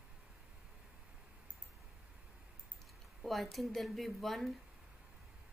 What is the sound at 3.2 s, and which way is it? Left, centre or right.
Speech, centre.